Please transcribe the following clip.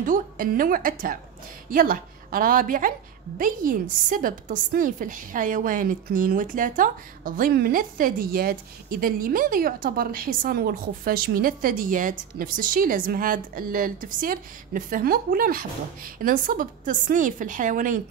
النوع تاعو. يلا رابعا، بين سبب تصنيف الحيوان 2 و3 ضمن الثدييات. إذا لماذا يعتبر الحصان والخفاش من الثدييات؟ نفس الشيء لازم هذا التفسير نفهمه ولا نحفظه. إذا سبب تصنيف الحيوانين.